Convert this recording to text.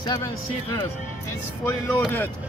7-seaters. It's fully loaded.